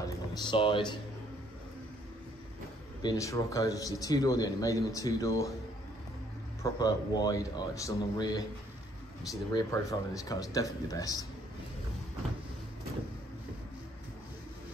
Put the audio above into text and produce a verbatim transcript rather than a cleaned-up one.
On the side. Being a Scirocco is obviously two door, they only made them a two door. Proper wide arches on the rear. You see the rear profile of this car is definitely the best.